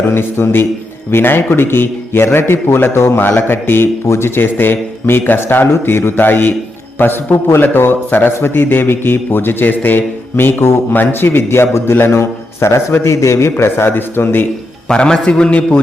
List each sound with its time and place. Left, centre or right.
0.1 s a man's voice: left
3.2 s a man's voice: left
14.8 s a man's voice: centre